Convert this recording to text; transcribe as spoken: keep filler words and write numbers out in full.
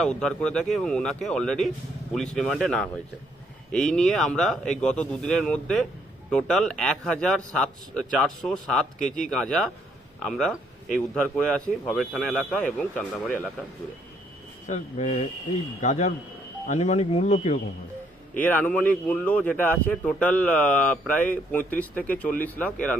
উদ্ধার করে থাকি এবং ওনাকে অলরেডি পুলিশ রিমান্ডে নেওয়া হয়েছে। এই নিয়ে আমরা এই গত দুদিনের মধ্যে টোটাল এক হাজার সাত চারশো সাত কেজি গাঁজা আমরা এই উদ্ধার করে আছি ভবের থানা এলাকা এবং চান্দামারি এলাকা জুড়ে। স্যার, এ, এই গাঁজার আনুমানিক মূল্য কীরকম হবে? এর আনুমানিক মূল্য যেটা আছে টোটাল প্রায় পঁয়ত্রিশ থেকে চল্লিশ লাখ এর।